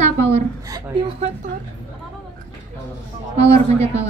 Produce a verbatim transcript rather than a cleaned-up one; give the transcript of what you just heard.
Power. Di motor. Power, pencet power.